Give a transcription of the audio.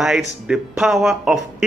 The power of